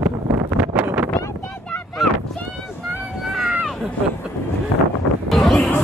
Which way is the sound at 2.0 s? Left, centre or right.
Centre.